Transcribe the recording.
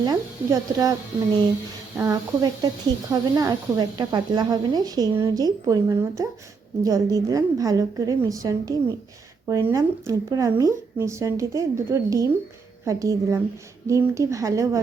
যতটা মানে খুব একটা ঠিক হবে না আর খুব একটা পাতলা হবে না, সেই অনুযায়ী পরিমাণ মতো জল দিয়ে দিলাম। ভালো করে মিশ্রণটি করে নিলাম। এরপর আমি মিশ্রণটিতে দুটো ডিম ফাটিয়ে দিলাম। ডিমটি ভালোভাবে।